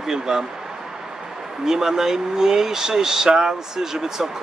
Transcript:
Powiem wam, nie ma najmniejszej szansy, żeby cokolwiek.